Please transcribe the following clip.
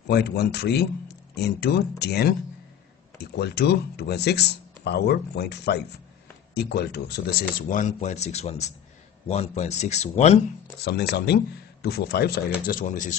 0.13 into Tn equal to 2.6 power 0.5 equal to, so this is 1.61 1.61 something something 245. So I write just 1.61.